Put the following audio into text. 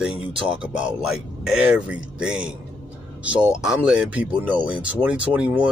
You talk about, like everything. So I'm letting people know in 2021,